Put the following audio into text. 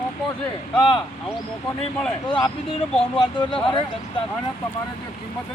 મોકો છે. હા. આવો મોકો નહીં મળે. તો આપી દો એને બોનું, આપી દો એટલે મારે અને તમારે જે કિંમત.